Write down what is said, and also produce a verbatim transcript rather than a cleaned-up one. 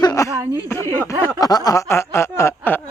거 아니지?